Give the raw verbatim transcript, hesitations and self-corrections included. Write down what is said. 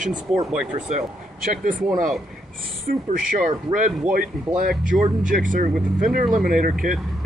Sport bike for sale. Check this one out. Super sharp red, white, and black Jordan Gixxer with the fender eliminator kit.